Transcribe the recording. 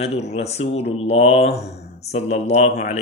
رسول الله صلى الله عليه.